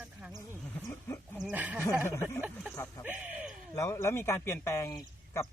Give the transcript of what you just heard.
ครั้ง ของน้ ครับครับ แล้วมีการเปลี่ยนแปลงกับ